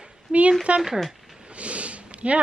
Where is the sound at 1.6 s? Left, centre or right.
Right.